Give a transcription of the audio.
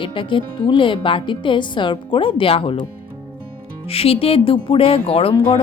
এটাকে তুলে বাটিতে সার্ভ করে দেয়া হলো। শীতের দুপুরে গরম গরম।